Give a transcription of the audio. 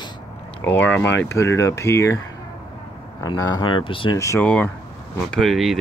Or I might put it up here. I'm not 100% sure. I'm gonna put it either